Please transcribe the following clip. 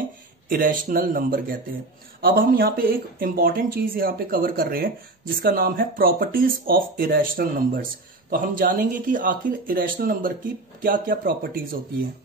Irrational number कहते हैं। अब हम यहाँ पे एक इंपॉर्टेंट चीज यहाँ पे कवर कर रहे हैं जिसका नाम है properties of irrational numbers. तो हम जानेंगे कि आखिर इरेशनल नंबर की क्या क्या प्रॉपर्टीज होती है।